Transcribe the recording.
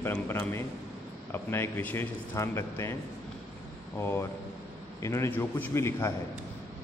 परंपरा में अपना एक विशेष स्थान रखते हैं और इन्होंने जो कुछ भी लिखा है।